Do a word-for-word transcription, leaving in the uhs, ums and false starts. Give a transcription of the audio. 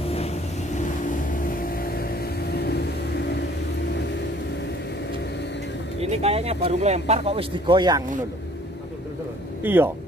Ini kayaknya baru melempar kok wis digoyang ngono lho. Iya.